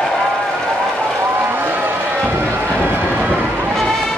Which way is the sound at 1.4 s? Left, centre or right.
Right.